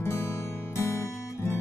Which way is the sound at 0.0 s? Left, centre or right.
Left.